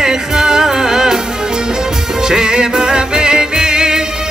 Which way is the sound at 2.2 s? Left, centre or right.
Right.